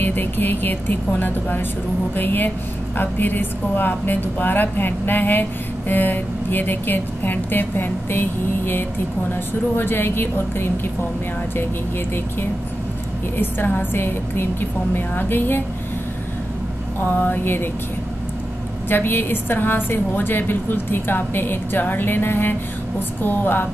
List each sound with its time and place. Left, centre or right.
0.0 s a woman's voice: left
13.4 s a woman's voice: left
17.0 s a woman's voice: left
18.9 s a woman's voice: left